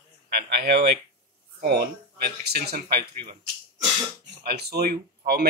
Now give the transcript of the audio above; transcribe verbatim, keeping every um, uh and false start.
And I have a phone with extension five three one. So I'll show you how many.